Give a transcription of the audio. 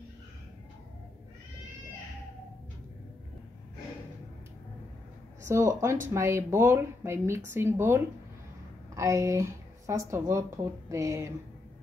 So onto my bowl, my mixing bowl, I first of all put the